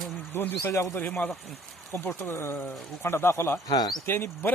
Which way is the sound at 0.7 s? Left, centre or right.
Left.